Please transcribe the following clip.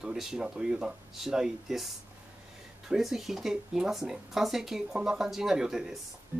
と嬉しいなというような次第です。とりあえず弾いてみますね。完成形、こんな感じになる予定です。